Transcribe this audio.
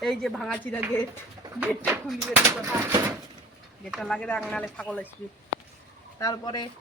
এই যে ভাঙাচিরা গেট, গেটটা খুলিয়ে কথা, গেটটা লাগে রাখ, নালে ছাগল আসবে। তারপরে।